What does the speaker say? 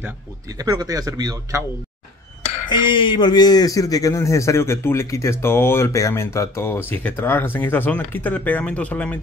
Útil. Espero que te haya servido. Chao. Y me olvidé de decirte que no es necesario que tú le quites todo el pegamento a todo. Si es que trabajas en esta zona, quítale el pegamento solamente.